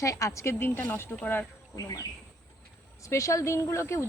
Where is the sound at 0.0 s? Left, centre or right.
Left.